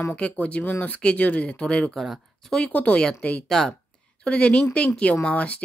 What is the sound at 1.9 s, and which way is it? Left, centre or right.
Speech, centre.